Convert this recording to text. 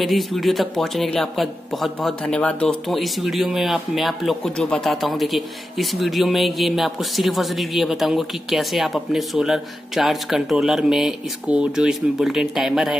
मेरी इस वीडियो तक पहुंचने के लिए आपका बहुत बहुत धन्यवाद दोस्तों। इस वीडियो में मैं आप लोग को जो बताता हूं, देखिए इस वीडियो में ये मैं आपको सिर्फ और सिर्फ ये बताऊंगा कि कैसे आप अपने solar charge controller में इसको, जो इसमें built in timer है।